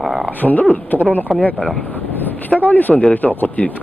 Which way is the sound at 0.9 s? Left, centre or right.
Left.